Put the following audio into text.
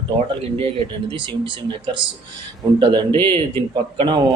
టోటల్గా India gate అనేది 77 acres ఉంటుందండి. దీని పక్కన.